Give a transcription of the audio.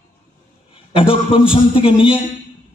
Ad hoc permission থেকে নিয়ে।